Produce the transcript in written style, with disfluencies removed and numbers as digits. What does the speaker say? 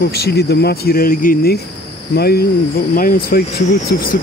Chrzcili do mafii religijnych, mają swoich przywódców.